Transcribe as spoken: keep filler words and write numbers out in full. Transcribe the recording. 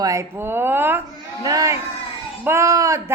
આપ્યો નહીં. બધા.